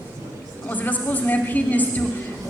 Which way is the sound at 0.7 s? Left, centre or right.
Left.